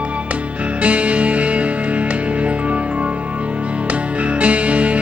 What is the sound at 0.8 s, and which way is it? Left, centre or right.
Music, right.